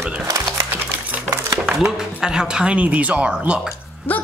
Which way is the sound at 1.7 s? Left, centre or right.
Centre.